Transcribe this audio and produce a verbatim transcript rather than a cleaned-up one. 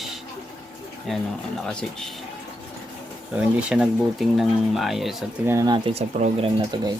Ayan o, naka-switch. So hindi siya nag-booting ng maayos. So tingnan na natin sa program na to, guys.